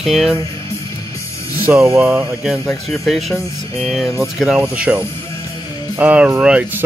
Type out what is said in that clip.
Can. So, again, thanks for your patience, and let's get on with the show. All right,